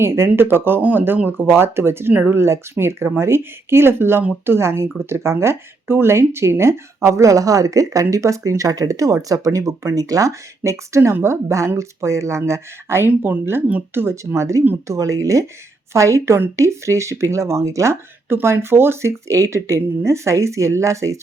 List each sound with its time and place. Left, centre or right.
0.0 s speech: right
13.1 s speech: right
13.4 s speech: right
18.3 s speech: right